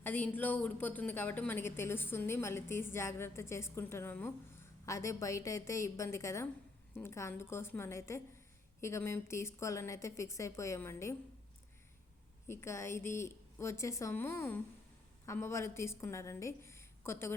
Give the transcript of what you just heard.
అది ఇంట్లో ఊడిపోతుంది కాబట్టి మనకి తెలుస్తుంది, మళ్ళీ తీసి జాగ్రత్త చేసుకుంటున్నాము. అదే బయట అయితే ఇబ్బంది కదా, ఇంకా అందుకోసం అయితే ఇక మేము తీసుకోవాలని అయితే ఫిక్స్ అయిపోయామండి. ఇక ఇది వచ్చేసాము అమ్మవారు తీసుకున్నారండి కొత్తగూడెం.